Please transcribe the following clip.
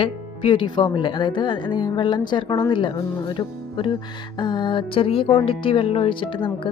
Puree ഫോമിൽ, അതായത് വെള്ളം ചേർക്കണമെന്നില്ല, ഒരു ചെറിയ ക്വാണ്ടിറ്റി വെള്ളം ഒഴിച്ചിട്ട് നമുക്ക്.